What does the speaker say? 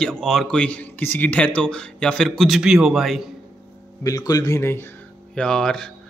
और कोई किसी की डेथ हो या फिर कुछ भी हो भाई, बिल्कुल भी नहीं यार।